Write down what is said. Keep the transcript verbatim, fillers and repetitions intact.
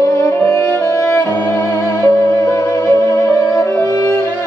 (no speech)